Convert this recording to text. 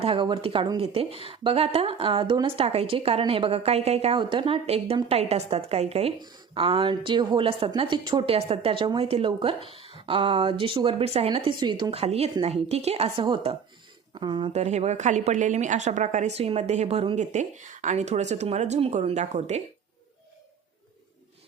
धागा वरती काढून घेते. बघा, आता दोनच टाकायचे, कारण हे बघा, काही काही काय होतं ना, एकदम टाईट असतात, काही काही जे होल असतात ना ते छोटे असतात, त्याच्यामुळे ते लवकर जे शुगर बीट्स आहे ना ते सुईतून खाली येत नाही. ठीक आहे, असं होतं. तर हे बघा, खाली पडलेले मी अशा प्रकारे सुईमध्ये हे भरून घेते आणि थोडंसं तुम्हाला झूम करून दाखवते.